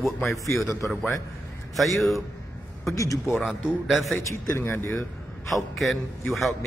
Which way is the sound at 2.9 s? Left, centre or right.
Left.